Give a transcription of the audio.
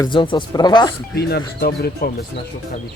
Śmierdząca sprawa? Spinacz, dobry pomysł, naszukaliśmy.